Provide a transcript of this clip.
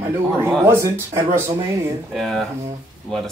I know where he wasn't at WrestleMania. Yeah. Let us.